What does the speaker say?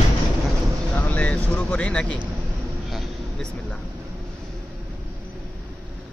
তাহলে শুরু করি নাকি? হ্যাঁ। বিসমিল্লাহ।